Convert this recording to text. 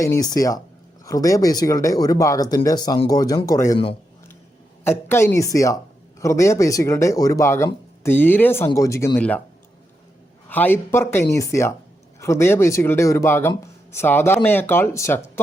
കൈനീസിയ, ഹൃദയപേശികളുടെ ഒരു ഭാഗത്തിൻ്റെ സങ്കോചം കുറയുന്നു. അക്കൈനീസിയ, ഹൃദയപേശികളുടെ ഒരു ഭാഗം തീരെ സങ്കോചിക്കുന്നില്ല. ഹൈപ്പർ കൈനീസിയ, ഹൃദയപേശികളുടെ ഒരു ഭാഗം സാധാരണയേക്കാൾ ശക്തമായി.